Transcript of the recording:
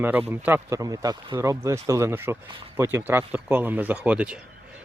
Ми робимо трактором, і так роб виставлено, що потім трактор колами заходить.